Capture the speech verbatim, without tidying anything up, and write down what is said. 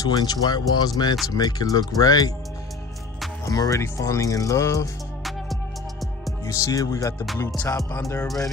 Two inch white walls, man, to make it look right. I'm already falling in love. You see it, we got the blue top on there already.